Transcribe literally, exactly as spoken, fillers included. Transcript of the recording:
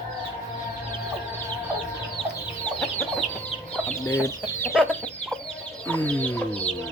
อัปเดต อืม